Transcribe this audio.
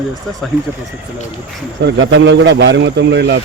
చేస్తే సహించే ప్రసక్తి లేదని చెప్పేసి. సార్, గతంలో కూడా భారీ మొత్తంలో ఇలా.